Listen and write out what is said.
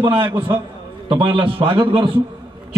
बनाएको छ, तपाईहरुलाई स्वागत गर्छु।